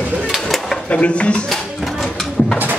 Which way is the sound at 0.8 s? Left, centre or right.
Left.